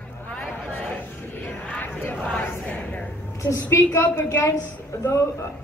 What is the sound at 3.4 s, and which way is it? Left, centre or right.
A woman's voice, left.